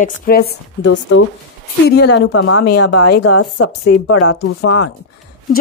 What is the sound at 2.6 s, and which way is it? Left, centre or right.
A woman's voice, left.